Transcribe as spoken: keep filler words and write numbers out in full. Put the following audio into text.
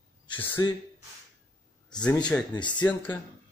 Часы, замечательная стенка.